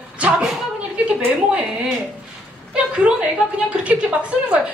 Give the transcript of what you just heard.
자기 생각은 이렇게 메모해. 그냥 그런 애가 그냥 그렇게 이렇게 막 쓰는 거예요.